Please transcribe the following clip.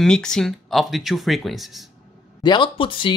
mixing of the two frequencies. The output